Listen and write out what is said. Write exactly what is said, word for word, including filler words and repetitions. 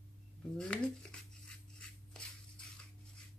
Blue.